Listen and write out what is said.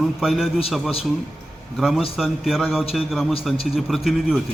म्हणून पहिल्या दिवसापासून 13 गावचे ग्रामस्थांचे जे प्रतिनिधी होते.